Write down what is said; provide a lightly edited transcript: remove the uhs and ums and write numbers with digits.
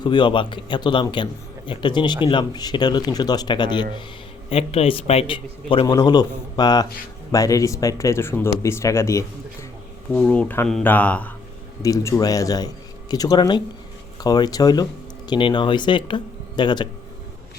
খুবই অবাক, এত দাম কেন? একটা জিনিস কিনলাম, সেটা হলো 310 টাকা দিয়ে একটা স্প্রাইট। পরে মনে হলো বা বাইরের স্প্রাইটটাই তো সুন্দর, 20 টাকা দিয়ে পুরো ঠান্ডা, দিল জুড়াইয়া যায়। কিছু করার নাই, খাওয়ার ইচ্ছা হইলো, কিনে নেওয়া হয়েছে একটা, দেখা যাক।